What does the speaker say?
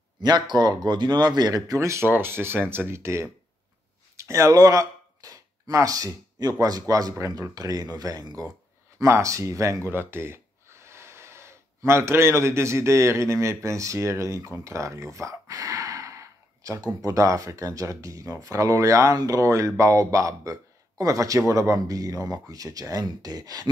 Mi accorgo di non avere più risorse senza di te. E allora, ma sì, io quasi quasi prendo il treno e vengo. Ma sì, vengo da te. Ma il treno dei desideri nei miei pensieri all'incontrario va. Cerco un po' d'Africa in giardino, fra l'oleandro e il baobab, come facevo da bambino, ma qui c'è gente.